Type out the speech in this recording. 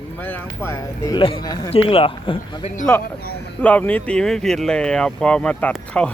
ไม่ล้างปล่อยตีจริงนะ จริงเหรอ มันเป็นเงาครับเงามัน รอบนี้ตีไม่ผิดเลยครับ พอมาตัดเข้า